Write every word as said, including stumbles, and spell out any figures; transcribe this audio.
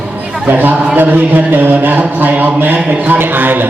นะครับเจ้าหน้าที่ถ้าเจอนะครับใครเอาแมสไปคาดอายเหรอ